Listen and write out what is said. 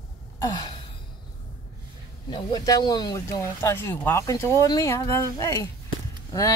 You know what that woman was doing? I thought she was walking toward me. I was about to say.